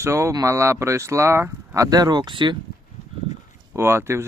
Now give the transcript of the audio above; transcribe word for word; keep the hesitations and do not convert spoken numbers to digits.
Шов, мала пройшла. А де Роксі? О, а ти вже.